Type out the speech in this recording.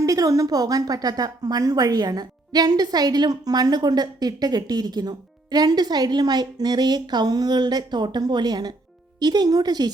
വണ്ടികളൊന്നും പോകാൻ പറ്റാത്ത മൺവഴിയാണ്. രണ്ട് സൈഡിലും മണ്ണ് കൊണ്ട് തിട്ട കെട്ടിയിരിക്കുന്നു. രണ്ട് സൈഡിലുമായി നിറയെ കവുങ്ങുകളുടെ തോട്ടം പോലെയാണ്. ഇതെങ്ങോട്ടാ ചേച്ചി?